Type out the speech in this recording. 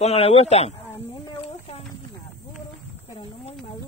¿Cómo le gustan? A mí me gustan maduros, pero no muy maduros.